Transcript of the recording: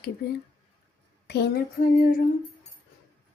Gibi peynir koyuyorum.